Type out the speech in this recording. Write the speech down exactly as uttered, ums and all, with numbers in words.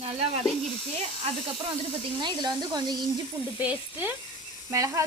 நல்லா வதங்கிடுச்சு. அதுக்கப்புறம் வந்துட்டு பார்த்திங்கன்னா இதில் வந்து கொஞ்சம் இஞ்சி பூண்டு பேஸ்ட்டு, மிளகா.